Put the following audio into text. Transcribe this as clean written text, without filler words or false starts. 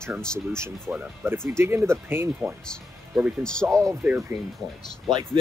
Term solution for them. But if we dig into the pain points, where we can solve their pain points, like